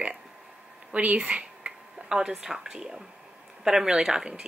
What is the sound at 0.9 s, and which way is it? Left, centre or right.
Speech, right.